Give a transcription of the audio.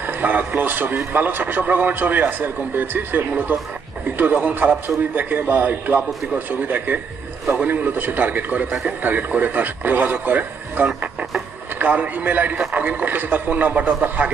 Close ছবি, ভালো ছবি, সব রকমের ছবি আছে এরকম পেয়েছি। সে মূলত একটু যখন খারাপ ছবি দেখে বা একটু আপত্তিকর ছবি দেখে তখনই মূলত সে টার্গেট করে, তাকে টার্গেট করে তার সাথে যোগাযোগ করে। কারণ কার ইমেল আইডিটা লগ ইন করতেছে তার ফোন নাম্বারটাও তার থাকে।